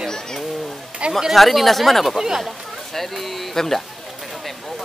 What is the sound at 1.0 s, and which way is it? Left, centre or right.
Speech, right.